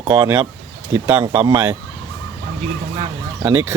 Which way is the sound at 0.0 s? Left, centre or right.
Centre.